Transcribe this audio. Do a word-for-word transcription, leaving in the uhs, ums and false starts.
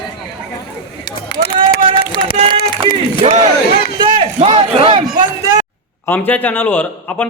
बोलो भारत माता की जय! वंदे मातरम, वंदे. आमच्या चॅनलवर आपण.